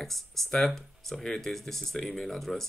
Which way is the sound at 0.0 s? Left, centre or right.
Centre.